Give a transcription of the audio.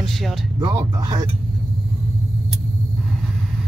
Windshield. No, I'm not.